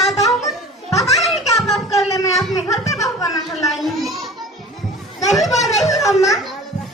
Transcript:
आता हूँ, पता नहीं क्या पाप कर ले, मैं अपने घर पे बहू बना कर लाई हूँ। सही बोल रही हो अम्मा।